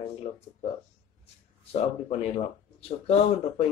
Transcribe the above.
Angle of the curve. So அப்படி பண்ணிடலாம். So கர்வ்ன்றப்போ.